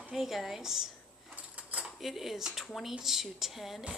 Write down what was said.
Hey guys, it is 20 to 10.